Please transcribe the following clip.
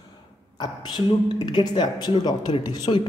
Absolute, it gets the absolute authority. So it